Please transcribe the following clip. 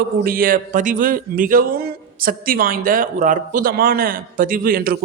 கூடிய பதிவு மிகவும் சக்தி வாய்ந்த ஒரு அற்புதமான பதிவு என்று.